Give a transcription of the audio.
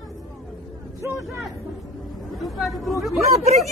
Що ужасно? Ну, приїдь.